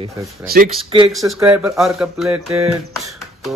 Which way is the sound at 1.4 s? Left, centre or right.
Centre.